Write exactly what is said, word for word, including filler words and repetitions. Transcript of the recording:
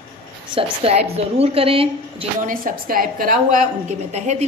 Subscribe ज़रूर करें। जिन्होंने सब्सक्राइब करा हुआ है उनके मैं तहे दिल।